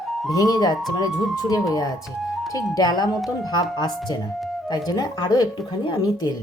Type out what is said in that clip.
ভেঙে যাচ্ছে, মানে ঝুরঝুরে হয়ে আছে, ঠিক ডেলা মতন ভাব আসছে না, তাই জন্য আরও একটুখানি আমি তেল।